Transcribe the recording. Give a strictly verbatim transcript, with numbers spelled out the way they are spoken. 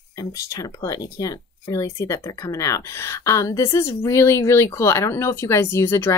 I'm just trying to pull it and you can't really see that they're coming out. Um, this is really, really cool. I don't know if you guys use a dry